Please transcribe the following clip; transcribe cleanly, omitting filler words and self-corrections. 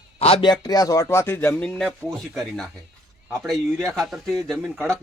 આ બેક્ટેરિયા છોટવાથી જમીનને પોષી કરી નાખે. આપણે યુરિયા ખાતરથી જમીન કડક.